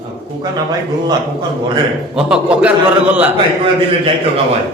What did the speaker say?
Coca না ভাই, গোল্লা, কোকার ঘরে। ও, কোকার ঘরে গোল্লা। দিলে যাইতো গা ভাই।